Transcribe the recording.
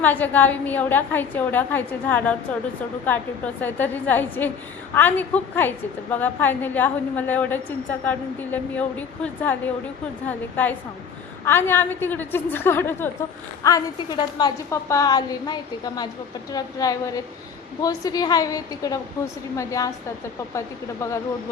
माझ्या गावी मी एवढ्या खायचे, एवढ्या खायचे, झाडावर चढू चढू काटे टोचाय तरी जायचे आणि खूप खायचे. तर बघा, फायनली आहोनी मला एवढ्या चिंचा काढून दिल्या, मी एवढी खुश झाले, एवढी खुश झाले, काय सांगू. आणि आम्ही तिकडे चिंचा काढत होतो आणि तिकडं माझे पप्पा आले, माहिती आहे का? माझे पप्पा ट्रक ड्रायव्हर आहेत. भोसरी हायवे तिकडं भोसरीमध्ये असतात. तर पप्पा तिकडं बघा रोड.